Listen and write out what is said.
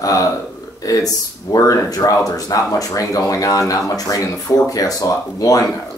We're in a drought. There's not much rain going on, not much rain in the forecast. So one,